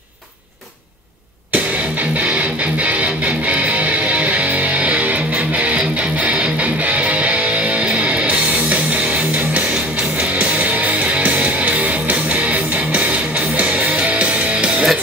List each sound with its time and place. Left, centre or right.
2.1 s music: right
10.4 s music: right